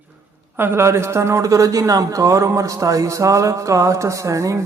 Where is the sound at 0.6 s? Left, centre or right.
Right.